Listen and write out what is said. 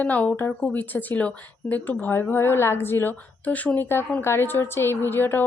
না ওঠার খুব ইচ্ছা ছিল, কিন্তু একটু ভয় ভয়ও লাগছিল। তো সুনিকা এখন গাড়ি চড়ছে, এই ভিডিওটা।